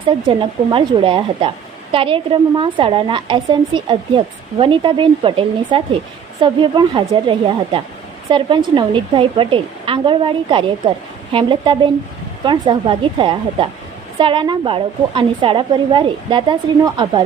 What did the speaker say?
જનકકુમાર જોડાયા હતા. કાર્યક્રમમાં શાળાના એસએમસી અધ્યક્ષ વનિતાબેન પટેલની સાથે સભ્યો પણ હાજર રહ્યા હતા. સરપંચ નવનીતભાઈ પટેલ, આંગણવાડી કાર્યકર હેમલતાબેન પણ સહભાગી થયા હતા. શાળાના બાળકો અને શાળા પરિવારે દાતાશ્રીનો આભાર.